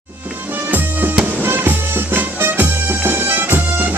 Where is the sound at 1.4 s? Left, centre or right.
Right.